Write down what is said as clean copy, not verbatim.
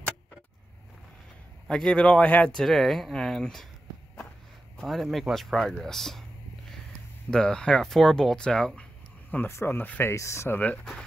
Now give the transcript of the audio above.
I gave it all I had today, and I didn't make much progress. I got 4 bolts out on the face of it.